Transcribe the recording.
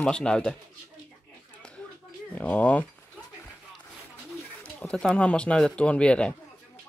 Hammasnäyte. Joo. Otetaan hammasnäyte tuohon viereen.